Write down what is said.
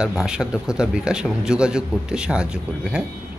তার ভাষার দক্ষতা বিকাশ এবং যোগাযোগ করতে সাহায্য করবে। হ্যাঁ।